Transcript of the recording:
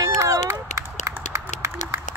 Home.